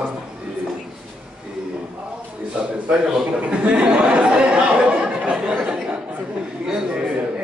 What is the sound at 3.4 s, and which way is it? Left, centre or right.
Speech, right.